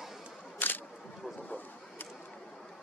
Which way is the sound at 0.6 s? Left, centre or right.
Left.